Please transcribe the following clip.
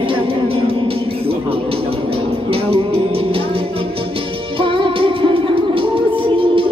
说好要你。花枝船到呼吸。